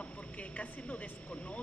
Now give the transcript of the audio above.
Porque casi lo desconocen.